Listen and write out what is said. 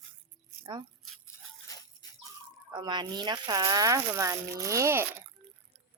เนาะ ประมาณนี้นะคะ ประมาณนี้